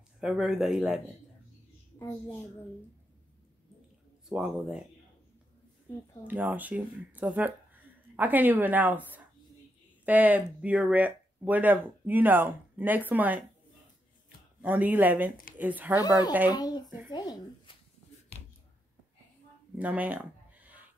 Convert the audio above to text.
February the 11th. 11. Swallow that. Okay. Y'all, I can't even announce February, whatever, you know, next month on the 11th is her birthday. I use the same. No, ma'am.